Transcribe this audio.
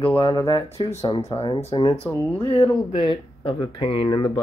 Out of that too sometimes, and it's a little bit of a pain in the butt.